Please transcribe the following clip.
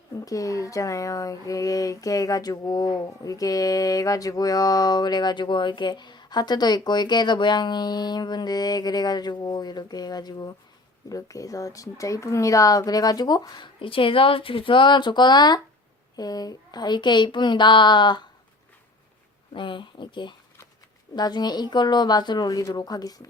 이렇게 있잖아요. 이게 해가지고요. 그래가지고 이렇게 하트도 있고 이렇게 해서 모양이 이쁜데 그래가지고 이렇게 해가지고 이렇게 해서 진짜 이쁩니다. 그래가지고 이렇게 해서 조건은 예, 다 이렇게 이쁩니다. 네, 이렇게 나중에 이걸로 맛을 올리도록 하겠습니다.